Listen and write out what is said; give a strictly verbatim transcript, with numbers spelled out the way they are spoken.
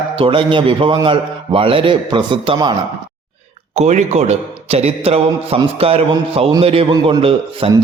തുടങ്ങിയ വിഭവങ്ങൾ വളരെ പ്രസിദ്ധമാണ്. കോഴിക്കോട് ചരിത്രവും സംസ്കാരവും സൗന്ദര്യവും കൊണ്ട് സഞ്ച.